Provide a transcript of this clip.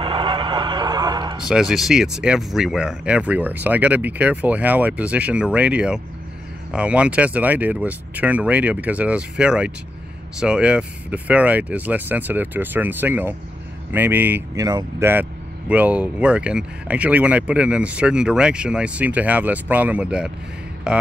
So as you see, it's everywhere, everywhere. So I got to be careful how I position the radio. One test that I did was turn the radio because it has ferrite. So if the ferrite is less sensitive to a certain signal, maybe, you know, that will work. And actually, when I put it in a certain direction, I seem to have less problem with that.